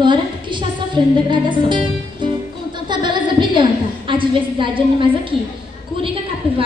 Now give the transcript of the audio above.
Agora que está sofrendo degradação. Com tanta beleza brilhante, a diversidade de animais aqui, curica, capivara.